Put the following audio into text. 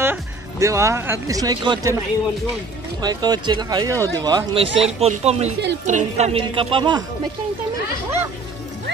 Di ba? At least may kotse na. May kotse na kayo, di ba? May cellphone pa, may 30 mil ka pa, ma. May 30 mil. Oh!